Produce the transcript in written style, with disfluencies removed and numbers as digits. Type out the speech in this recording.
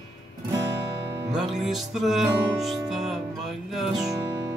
Να γλιστράω στα μαλλιά σου.